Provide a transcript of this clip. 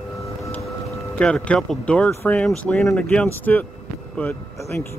Got a couple door frames leaning against it, but I think you